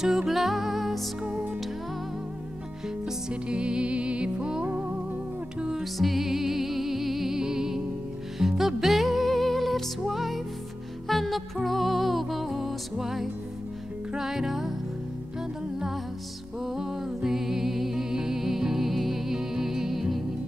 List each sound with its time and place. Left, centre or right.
0.0 s music: centre
3.1 s music: centre
16.6 s music: centre